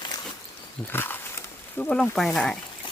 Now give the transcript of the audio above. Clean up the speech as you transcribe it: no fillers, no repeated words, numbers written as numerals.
นี่ครับ คือบ่ลงไปละอ้าย